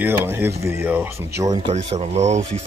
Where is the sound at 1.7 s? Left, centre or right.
Right.